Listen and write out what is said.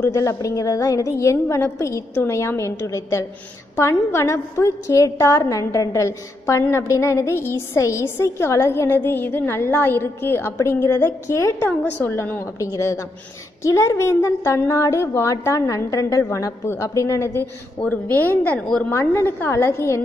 கூறுதல் அப்படிங்கிறது தான் எனது என் வனப்பு இத்துணையாம் என்றுரைத்தல். பண் வனப்பு கேட்டார் நன்றன்றல். பண் அப்படின்னா என்னது? இசை. இசைக்கு அழகு எனது இது நல்லா இருக்கு அப்படிங்கிறத கேட்டவங்க சொல்லணும் அப்படிங்கிறது தான். கிளர்வேந்தன் தன்னாடு வாட்டான் நன்றண்டல் வனப்பு அப்படின்னு என்னது? ஒரு வேந்தன், ஒரு மன்னனுக்கு அழகு.